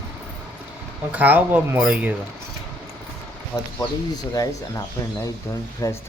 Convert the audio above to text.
પણ ખાવા બહુ મોડો ગયો હતો. હદ પડી ગયું છે ગાઈસ, અને આપણે નહીં ધોઈને ફ્રેશ.